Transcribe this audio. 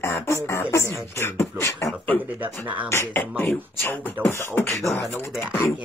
I'm killing it and killing the flow. I'm fucking it up, now I'm getting some more. Overdose, overload. I know that I can.